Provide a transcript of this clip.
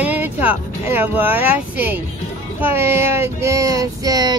The top and the what I see.